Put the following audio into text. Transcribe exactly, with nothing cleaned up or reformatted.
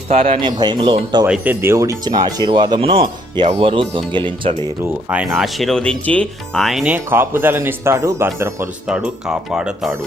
అనే భయంలో ఉంటావు. అయితే దేవుడిచ్చిన ఆశీర్వాదమును ఎవ్వరూ దొంగిలించలేరు. ఆయన ఆశీర్వదించి ఆయనే కాపుదలనిస్తాడు, భద్రపరుస్తాడు, కాపాడతాడు.